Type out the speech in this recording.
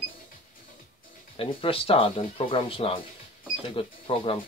Then you press start and programs launch. So you got program.